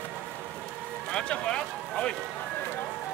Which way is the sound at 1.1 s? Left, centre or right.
Left.